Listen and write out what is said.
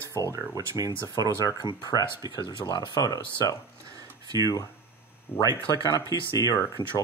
Folder, which means the photos are compressed because there's a lot of photos. So if you right click on a PC or control